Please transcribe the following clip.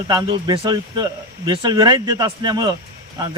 तांदूळ भेसळयुक्त, भेसळविरहित देत असल्यामुळं.